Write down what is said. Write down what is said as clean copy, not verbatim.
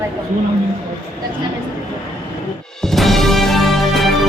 શું નામ? દક્ષાબેન.